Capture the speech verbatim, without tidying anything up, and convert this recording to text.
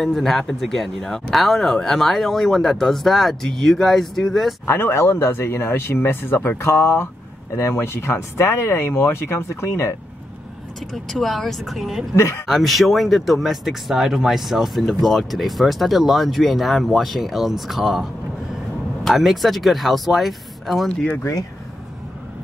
And happens again, you know? I don't know, am I the only one that does that? Do you guys do this? I know Ellen does it, you know, she messes up her car, and then when she can't stand it anymore, she comes to clean it. It took like two hours to clean it. I'm showing the domestic side of myself in the vlog today. First I did laundry and now I'm washing Ellen's car. I make such a good housewife, Ellen, do you agree?